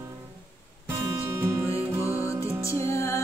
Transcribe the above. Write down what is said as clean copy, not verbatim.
曾经为我的家。